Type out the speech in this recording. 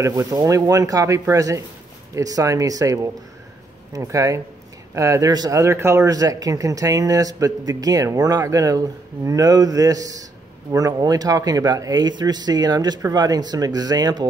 But if with only one copy present, it's Siamese sable. Okay. There's other colors that can contain this, but again, we're not going to know this. We're not only talking about A through C, and I'm just providing some examples.